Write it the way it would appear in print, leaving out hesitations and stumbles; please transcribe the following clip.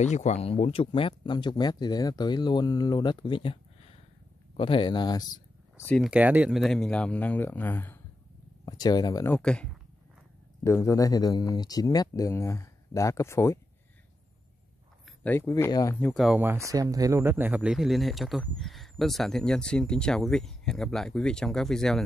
Chỉ khoảng 40 m, 50 m gì đấy là tới luôn lô đất quý vị nhé. Có thể là xin ké điện bên đây mình làm năng lượng mặt trời là vẫn ok. Đường vô đây thì đường 9 m, đường đá cấp phối. Đấy quý vị, nhu cầu mà xem thấy lô đất này hợp lý thì liên hệ cho tôi. Bất động sản Thiện Nhân xin kính chào quý vị. Hẹn gặp lại quý vị trong các video lần.